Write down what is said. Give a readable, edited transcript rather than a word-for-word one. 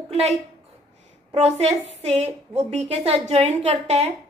Like process से वो B के साथ ज्वाइन करता है।